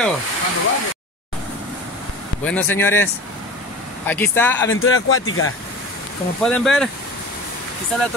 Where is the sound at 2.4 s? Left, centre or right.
Centre.